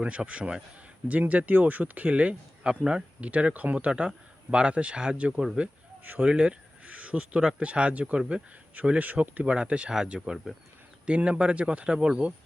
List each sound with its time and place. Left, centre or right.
0.0 s speech: centre
11.0 s speech: centre